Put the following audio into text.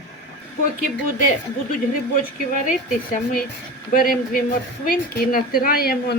Поки будуть грибочки варитися, ми беремо дві морквинки і натираємо.